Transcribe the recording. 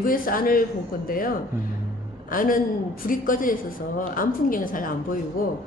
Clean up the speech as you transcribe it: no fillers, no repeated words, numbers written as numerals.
외부에서 안을 본 건데요. 안은 불이 꺼져 있어서 안 풍경이 잘 안 보이고.